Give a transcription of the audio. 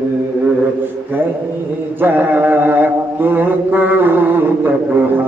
कहीं जाके कोई।